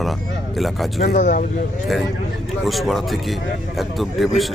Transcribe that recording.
এলাকা জুড়ে। ক্যানিং ঘোষপাড়া থেকে একদম ডেভিস।